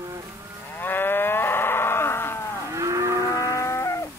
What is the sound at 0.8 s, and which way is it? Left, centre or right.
Livestock, left.